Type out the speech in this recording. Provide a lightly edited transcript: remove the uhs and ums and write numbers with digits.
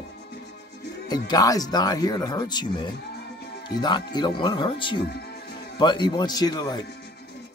And God's not here to hurt you, man. He don't want to hurt you. But he wants you to, like,